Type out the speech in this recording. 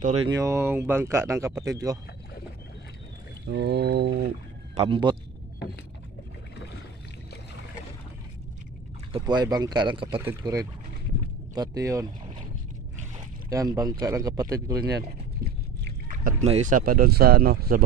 Ito rin yung bangka ng kapatid ko. Yung pambot. Ito po ay bangka ng kapatid ko rin. Pati yun. Yan, bangka ng kapatid ko rin yan. At may isa pa doon sa ano, sa